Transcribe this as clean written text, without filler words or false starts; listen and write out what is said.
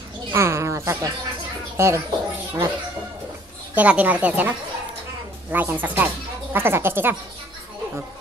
सक्यो फेरि। ल के गरिदिनु अरे त्यो channel? Like and subscribe. कस्तो छ? टेस्टी छ?